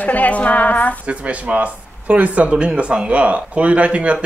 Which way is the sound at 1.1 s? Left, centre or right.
Right.